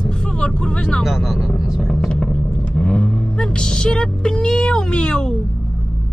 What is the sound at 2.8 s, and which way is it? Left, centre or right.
Vehicle, left.